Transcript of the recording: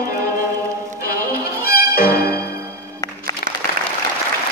(no speech)